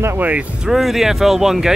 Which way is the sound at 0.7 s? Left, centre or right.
Centre.